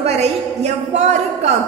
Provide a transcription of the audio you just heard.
ஒருவரை எவ்வாறு காக்கும்?